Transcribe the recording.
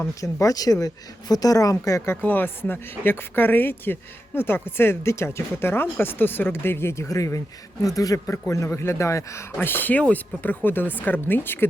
Бачили? Фоторамка яка класна, як в кареті. Ну так, це дитяча фоторамка, 149 гривень. Ну, дуже прикольно виглядає. А ще ось поприходили скарбнички.